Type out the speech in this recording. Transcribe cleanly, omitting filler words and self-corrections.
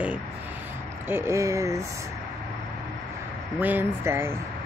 It is Wednesday.